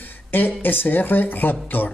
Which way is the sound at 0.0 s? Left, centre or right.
Left.